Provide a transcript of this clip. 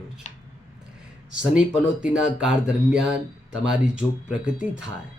છું. શનિ પનોતીના કાળ દરમિયાન તમારી જો પ્રગતિ થાય.